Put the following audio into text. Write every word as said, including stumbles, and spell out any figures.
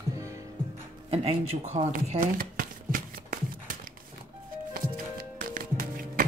An angel card, okay?